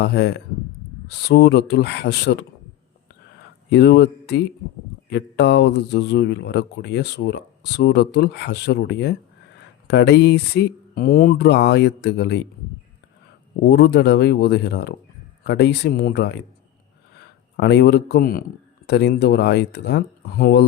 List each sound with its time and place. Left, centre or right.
0.0 s speech: left
3.7 s speech: left
13.7 s speech: left
17.6 s speech: left